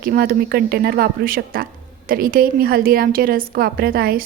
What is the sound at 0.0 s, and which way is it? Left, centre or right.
A woman's voice, right.